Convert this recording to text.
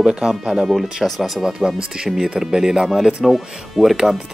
በካምፓላ በ2017 በ5000 ሜትር በሌላ ማለት ነው ወርቅ አምጥታ።